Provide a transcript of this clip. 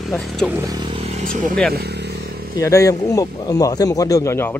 Đây, trụ này, cái trụ bóng đèn này. Thì ở đây em cũng mở thêm một con đường nhỏ nhỏ vào.